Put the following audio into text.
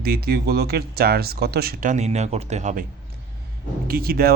দ্বিতীয় গোলকের চার্জ কত সেটা নির্ণয় করতে হবে। কি কি দেওয়া?